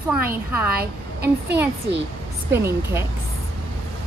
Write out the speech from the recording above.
Flying high and fancy spinning kicks.